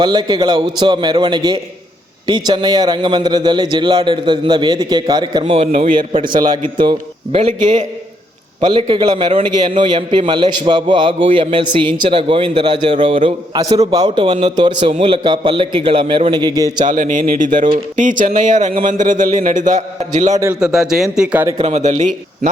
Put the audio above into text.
ಪಲ್ಲಕ್ಕಿಗಳ ಉತ್ಸವ ಮೆರವಣಿಗೆ ಟಿ ಚೆನ್ನಯ್ಯ ರಂಗಮಂದಿರದಲ್ಲಿ ಜಿಲ್ಲಾಡಳಿತದಿಂದ ವೇದಿಕೆ ಕಾರ್ಯಕ್ರಮವನ್ನು ಏರ್ಪಡಿಸಲಾಗಿತ್ತು. ಬೆಳಗ್ಗೆ ಪಲ್ಲಕ್ಕಿಗಳ ಮೆರವಣಿಗೆಯನ್ನು ಎಂಪಿ ಮಲ್ಲೇಶ್ ಬಾಬು ಹಾಗೂ ಎಂಎಲ್ಸಿ ಇಂಚರ ಗೋವಿಂದರಾಜರವರು ಹಸಿರು ಬಾವುಟವನ್ನು ತೋರಿಸುವ ಮೂಲಕ ಪಲ್ಲಕ್ಕಿಗಳ ಮೆರವಣಿಗೆಗೆ ಚಾಲನೆ ನೀಡಿದರು. ಟಿ ಚೆನ್ನಯ್ಯ ರಂಗಮಂದಿರದಲ್ಲಿ ನಡೆದ ಜಿಲ್ಲಾಡಳಿತದ ಜಯಂತಿ ಕಾರ್ಯಕ್ರಮದಲ್ಲಿ.